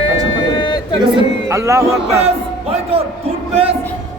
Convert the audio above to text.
ঠিক আছে। আল্লাহু আকবার। Boycott toothpaste.